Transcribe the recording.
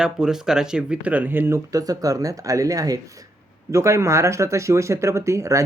पुरस्काराचे वितरण हे नुकतंच करण्यात आलेले आहे. जो काही महाराष्ट्राचा शिवछत्रपती.